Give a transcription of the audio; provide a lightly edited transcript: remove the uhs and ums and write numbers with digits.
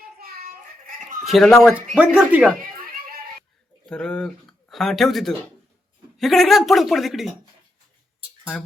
हिला लावायचं बंद करते का? तर हा, ठेव तिथं. इकडे इकडे, पडत पडत इकडे. हा.